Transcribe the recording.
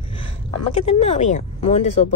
അമ്മയ്ക്ക് തന്നെ അറിയാം മോന്റെ സ്വഭാവം.